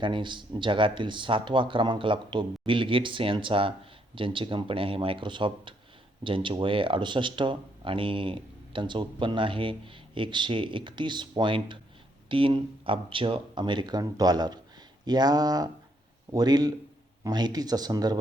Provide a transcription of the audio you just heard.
ठिकाणी जगातील सातवा क्रमांक लागतो बिल गेट्स यांचा, ज्यांची कंपनी आहे मायक्रोसॉफ्ट, ज्यांचे वय आहे 68 आणि त्यांचं उत्पन्न आहे 131.3 अब्ज अमेरिकन डॉलर. यावरील माहितीचा संदर्भ.